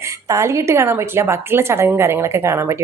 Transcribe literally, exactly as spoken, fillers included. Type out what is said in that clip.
താലികെട്ട് കാണാൻ പറ്റില്ല, ബാക്കിയുള്ള ചടങ്ങും കാര്യങ്ങളൊക്കെ കാണാൻ പറ്റി.